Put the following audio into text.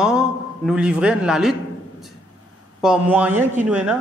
Nou livre enn lalit par mwayin ki nou ena.